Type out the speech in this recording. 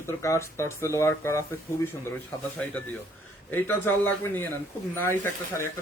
কাজ, tassel work করা আছে, খুবই সুন্দর। ওই সাদা শাড়িটা দিও, এইটা যার লাগবে নিয়ে নেন, খুব নাইস একটা শাড়ি। একটা।